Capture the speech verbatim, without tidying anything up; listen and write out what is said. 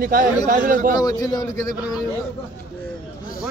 వచ్చింది.